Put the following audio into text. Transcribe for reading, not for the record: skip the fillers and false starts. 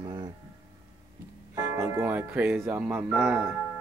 Mind. I'm going crazy on my mind.